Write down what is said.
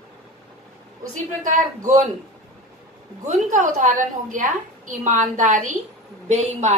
उसी प्रकार गुण, गुण का उदाहरण हो गया ईमानदारी, बेईमानी।